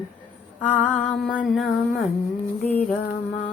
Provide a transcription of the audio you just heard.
આ મન મંદિરમાં.